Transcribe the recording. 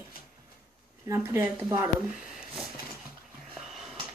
And I put it at the bottom.